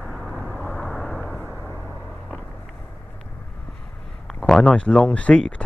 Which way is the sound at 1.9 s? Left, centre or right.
Centre.